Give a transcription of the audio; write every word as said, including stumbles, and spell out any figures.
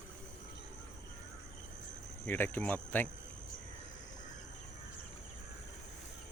ഇടയ്ക്ക് മത്തൻ.